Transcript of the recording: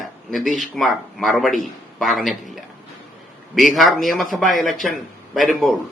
നിതീഷ് കുമാർ മറുപടി പറഞ്ഞിട്ടില്ല. ബീഹാർ നിയമസഭാ ഇലക്ഷൻ വരുമ്പോൾ